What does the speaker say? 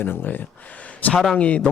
되는 거예요. 사랑이.